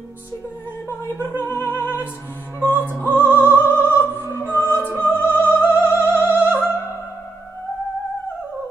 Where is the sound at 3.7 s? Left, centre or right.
Right.